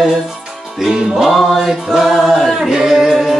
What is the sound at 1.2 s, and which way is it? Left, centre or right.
Mantra, centre.